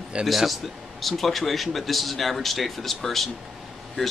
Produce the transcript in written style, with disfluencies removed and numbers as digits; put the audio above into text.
And this is some fluctuation, but this is an average state for this person. Here's